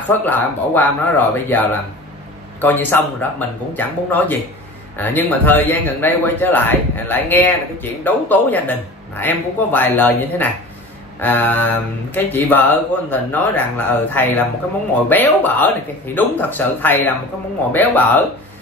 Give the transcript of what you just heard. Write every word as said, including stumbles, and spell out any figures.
Phớt lờ em bỏ qua em nói rồi, bây giờ là coi như xong rồi đó, mình cũng chẳng muốn nói gì. À, nhưng mà thời gian gần đây quay trở lại lại nghe là cái chuyện đấu tố gia đình, mà em cũng có vài lời như thế này. À, cái chị vợ của anh Thịnh nói rằng là ừ, thầy là một cái món mồi béo bở này, thì đúng thật sự thầy là một cái món mồi béo bở.